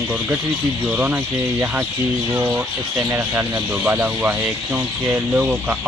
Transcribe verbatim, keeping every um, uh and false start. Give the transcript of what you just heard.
गौरगटरी की जो रौनक है यहाँ की, वो इससे मेरे ख़्याल में दोबाला हुआ है, क्योंकि लोगों का।